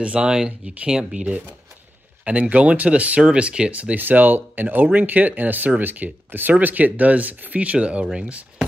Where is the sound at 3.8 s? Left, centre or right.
Right.